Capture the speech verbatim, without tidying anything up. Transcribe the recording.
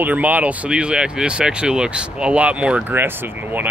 Older model, so these this actually looks a lot more aggressive than the one.